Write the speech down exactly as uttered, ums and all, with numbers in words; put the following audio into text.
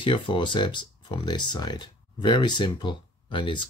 Your forceps from this side. Very simple, and it's